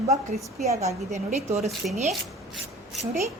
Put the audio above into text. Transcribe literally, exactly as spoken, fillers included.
ತುಂಬ ಕ್ರಿಸ್ಪಿಯಾಗಿ ಆಗಿದೆ ನೋಡಿ, ತೋರಿಸ್ತೀನಿ ನೋಡಿ.